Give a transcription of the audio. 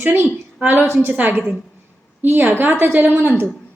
ఆలోచించసాగితిని. ఈ అగాధ జలమునందు.